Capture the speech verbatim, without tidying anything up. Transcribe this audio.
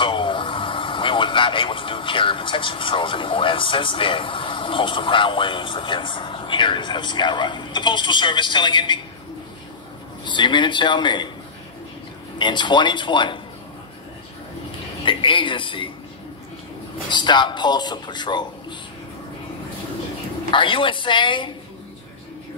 So we were not able to do carrier protection patrols anymore. And since then, postal crime waves against carriers have skyrocketed. The Postal Service telling N B C. So you mean to tell me in twenty twenty, the agency stopped postal patrols? Are you insane?